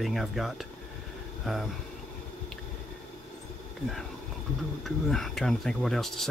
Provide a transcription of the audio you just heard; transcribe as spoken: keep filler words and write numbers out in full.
I've got. Um, I'm trying to think of what else to say.